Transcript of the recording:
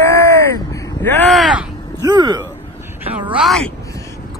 Yeah! Yeah! All right.